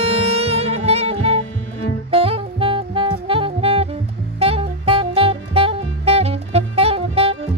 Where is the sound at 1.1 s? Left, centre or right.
Left.